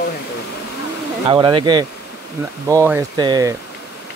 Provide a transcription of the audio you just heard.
Ahora de que vos,